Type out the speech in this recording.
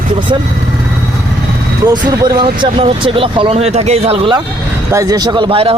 দেখতে পাচ্ছেন প্রচুর পরিমাণ হচ্ছে আপনার হচ্ছে এগুলো ফলন হয়ে থাকে এই ঝালগুলা। তাই যে সকল ভাইরা।